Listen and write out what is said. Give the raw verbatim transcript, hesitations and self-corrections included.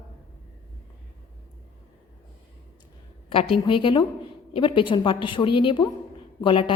Cutting হয়ে গেল। এবার পেছন পাটটা সরিয়ে নেব। গলাটা।